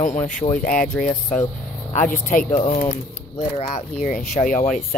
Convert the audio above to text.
Don't want to show his address, so I just take the letter out here and show y'all what it says.